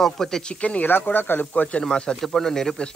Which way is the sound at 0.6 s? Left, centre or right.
Left.